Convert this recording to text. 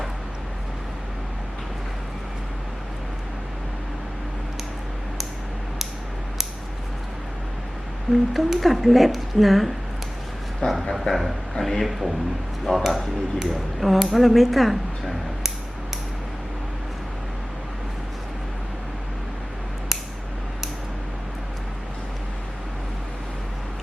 มันต้องตัดเล็บนะ ตัดครับแต่อันนี้ผมรอตัดที่นี่ทีเดียวเลย อ๋อ ก็เลยไม่ตัด ใช่ครับ